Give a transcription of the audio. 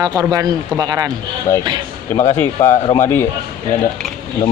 Korban kebakaran. Baik, terima kasih Pak Romadi. Ini ada.